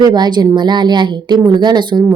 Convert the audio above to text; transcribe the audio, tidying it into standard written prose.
बाळ जन्माला आले आहे. ते मुलगा नसून.